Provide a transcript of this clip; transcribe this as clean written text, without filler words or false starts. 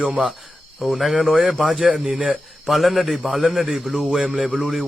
တော့မှ ဟိုနိုင်ငံတော်ရဲ့ budget အနေနဲ့ ဘာလက်နက်တွေ ဘာလက်နက်တွေ ဘယ်လိုဝယ်မလဲ ဘယ်လိုတွေ။